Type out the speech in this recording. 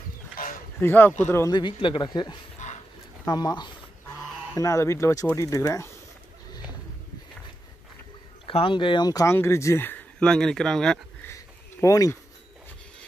ரிஹா குதிரை வந்து வீட்டில் கிடக்கு. ஆமாம், என்ன அதை வீட்டில் வச்சு ஓட்டிகிட்டு இருக்கிறேன். காங்கேயம், காங்கிரிஜ் எல்லாம் இங்கே நிற்கிறாங்க. போனி.